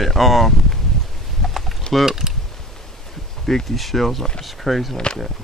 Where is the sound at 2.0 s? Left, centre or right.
Centre.